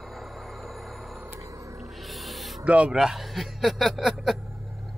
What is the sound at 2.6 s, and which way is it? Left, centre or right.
Speech, centre.